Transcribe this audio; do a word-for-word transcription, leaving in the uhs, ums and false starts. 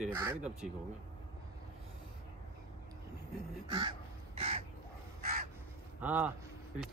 देने पड़ेगी तब ठीक होंगे। हाँ।